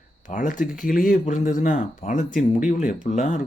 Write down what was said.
பாலத்துக்கு கீழேயே இப்படி இருந்ததுன்னா பாலத்தின் முடிவில் எப்படிலாம் இருக்கும்.